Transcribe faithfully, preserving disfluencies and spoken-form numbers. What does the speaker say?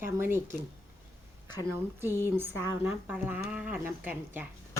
จ้ามื้อนี้กิน ขนมจีนซาวน้ำปลาร้านำกันจ้ะ